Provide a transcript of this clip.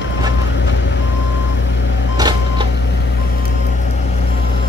(no speech)